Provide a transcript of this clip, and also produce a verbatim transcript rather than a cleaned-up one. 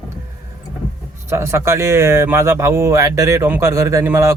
स- सकाळी माझा भाऊ at the rate Omkar घरे त्यांनी मला.